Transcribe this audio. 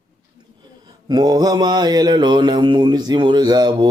మోహమాయలలో మునిసి Muruga.